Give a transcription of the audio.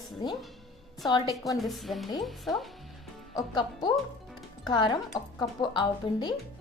Salt ఎక్కువ అనిపిస్తుందండి. So 1 cup కారం, 1 కప్పు ఆవపిండి.